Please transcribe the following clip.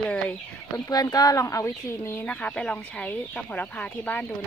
เลย เพื่อนๆก็ลองเอาวิธีนี้นะคะ ไปลองใช้กับโหระพาที่บ้านดู